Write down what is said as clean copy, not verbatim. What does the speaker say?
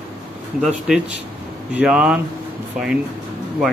The stitch, yarn, find.